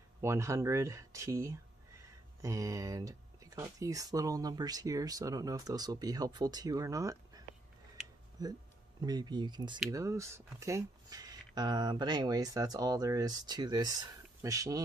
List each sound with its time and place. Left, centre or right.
0.2 s speech: centre